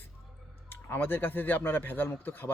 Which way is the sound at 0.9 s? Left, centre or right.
Left.